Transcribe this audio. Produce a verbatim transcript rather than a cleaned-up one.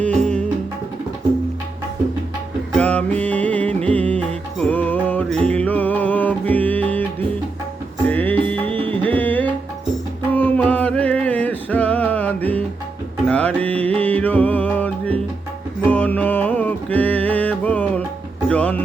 কামিনী করিল বিধি সেই হে তোমারে সাধি, নারীর জীবন কেবল। জন।